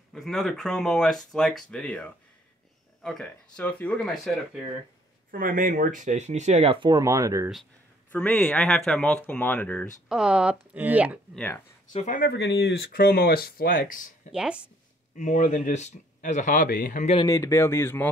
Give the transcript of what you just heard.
With another ChromeOS Flex video. Okay, so if you look at my setup here, for my main workstation, you see I got 4 monitors. For me, I have to have multiple monitors. Yeah. So if I'm ever going to use ChromeOS Flex, yes, more than just as a hobby, I'm going to need to be able to use